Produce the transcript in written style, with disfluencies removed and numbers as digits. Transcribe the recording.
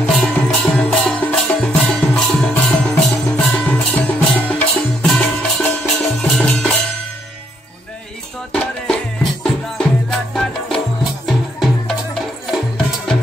ପୁନେଇ ତୋ ଥରେ।